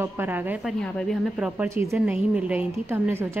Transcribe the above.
पर आ गए, पर यहाँ पर भी हमें प्रॉपर चीज़ें नहीं मिल रही थी, तो हमने सोचा।